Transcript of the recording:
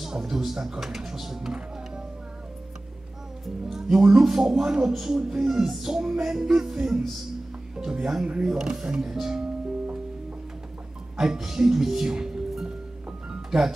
Of those that God entrusted with me. You will look for one or two things, so many things, to be angry or offended. I plead with you that.